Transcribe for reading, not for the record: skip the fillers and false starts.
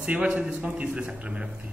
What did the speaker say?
सेवा क्षेत्र जिसको हम तीसरे सेक्टर में रखते हैं।